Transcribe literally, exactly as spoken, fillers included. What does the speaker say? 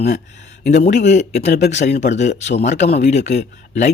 இந்த முடிவு எத்தனை பேருக்கு சரின்னு படுது? ஸோ மறக்காம நம்ம வீடியோக்கு லைக்.